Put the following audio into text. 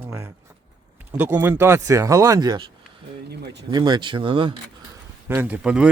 Документація. Голландія ж? Німеччина. Німеччина, да? Гляньте, по.